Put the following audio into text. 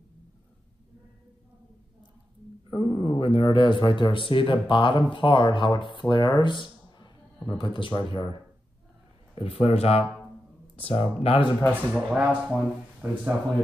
Ooh, and there it is right there. See the bottom part, how it flares? I'm gonna put this right here. It flares out. So not as impressive as the last one, but it's definitely